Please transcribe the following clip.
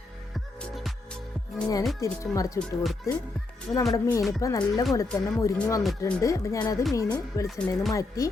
അങ്ങനെ ഞാൻ തിരിച്ചും മറിച്ചിട്ട് കൊടുത്ത്. അപ്പോൾ നമ്മുടെ മീനിപ്പോൾ നല്ലപോലെ തന്നെ മൊരിഞ്ഞ് വന്നിട്ടുണ്ട്. അപ്പോൾ ഞാനത് മീൻ വെളിച്ചെണ്ണയിൽ നിന്ന് മാറ്റി.